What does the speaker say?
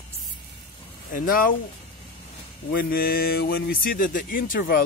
And now when we see that the interval